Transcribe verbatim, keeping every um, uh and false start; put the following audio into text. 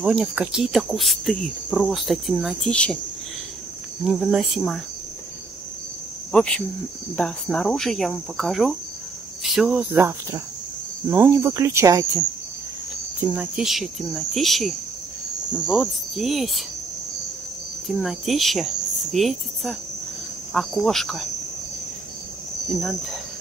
Сегодня в какие-то кусты. Просто темнотища невыносимо. В общем, да, снаружи я вам покажу все завтра. Но не выключайте. Темнотища, темнотища. Вот здесь темнотища светится окошко. И над